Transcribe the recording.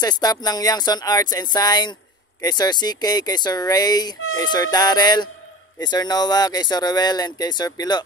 Sa staff ng Yangson Arts and Sign, kay Sir CK, kay Sir Ray, kay Sir Darrell, kay Sir Noah, kay Sir Ruel, and kay Sir Pilo.